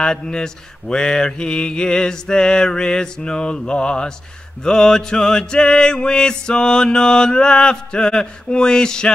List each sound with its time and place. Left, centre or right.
0.0 s mantra: centre